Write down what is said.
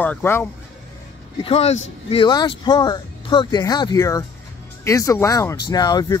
Well, because the last perk they have here is the lounge. Now, if you're